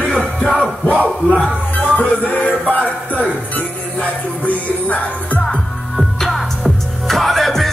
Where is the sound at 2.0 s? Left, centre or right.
Left.